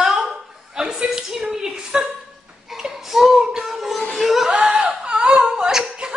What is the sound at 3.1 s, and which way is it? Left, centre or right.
Child singing, centre.